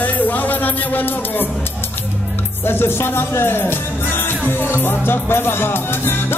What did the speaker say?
Wa wẹ na miẹn wẹ lọghọ. There's a father there. Wa tọ kpẹ baba.